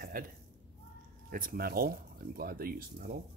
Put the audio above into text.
Head. It's metal. I'm glad they used metal.